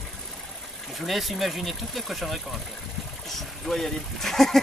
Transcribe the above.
Je vous laisse imaginer toutes les cochonneries qu'on va faire. Je dois y aller.